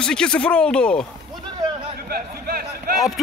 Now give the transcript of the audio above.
2-0 oldu.